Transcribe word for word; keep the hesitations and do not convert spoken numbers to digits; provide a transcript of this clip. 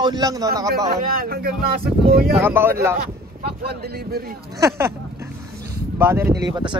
Lang, no? Nakabaon. Hanggang nasag ko yan. Nakabaon lang. Pack one delivery. Battery nilipat na sa